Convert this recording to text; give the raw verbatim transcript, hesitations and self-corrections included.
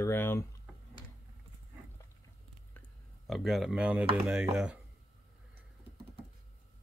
Around. I've got it mounted in a uh,